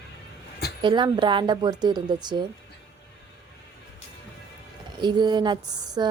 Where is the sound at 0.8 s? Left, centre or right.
Centre.